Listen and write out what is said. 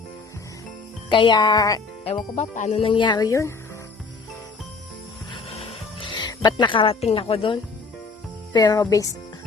Kaya, ewan ko ba paano nangyari yun. Ba't nakarating ako doon? Pero based